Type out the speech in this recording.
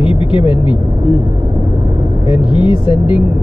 He became envy. And he is sending.